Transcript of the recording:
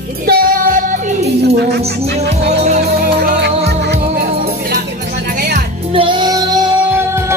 That we once knew. No.